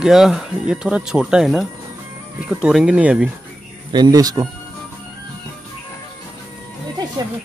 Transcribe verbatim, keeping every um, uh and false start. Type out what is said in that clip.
क्या ये थोड़ा छोटा है ना, इसको तोड़ेंगे नहीं अभी, रहने दे इसको।